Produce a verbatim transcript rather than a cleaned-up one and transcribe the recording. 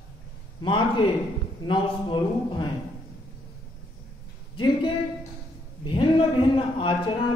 माँ के नौ स्वरूप हैं, जिनके भिन्न भिन्न आचरण।